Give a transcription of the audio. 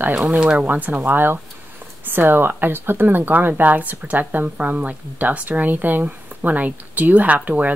I only wear once in a while. So I just put them in the garment bags to protect them from like dust or anything. When I do have to wear